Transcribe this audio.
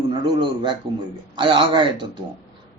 நடுவில் ஒரு வேக்கும் இருக்கு, அது ஆகாய தத்துவம்.